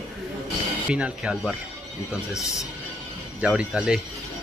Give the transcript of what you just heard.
Final queda el bar. Entonces ya ahorita le.